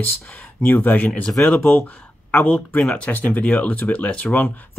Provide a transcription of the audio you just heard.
This new version is available. I will bring that testing video a little bit later on.